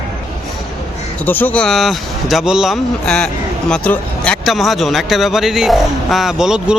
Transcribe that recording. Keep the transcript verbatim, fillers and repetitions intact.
তো দর্শক, আহ, যা বললাম, আহ, মাত্র একটা মহাজন, একটা ব্যাপারেরই আহ, বলদ গরু।